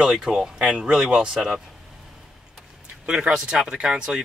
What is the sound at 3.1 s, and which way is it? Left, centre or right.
Speech, centre.